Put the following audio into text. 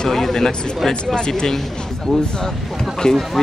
Show you the nicest place for sitting.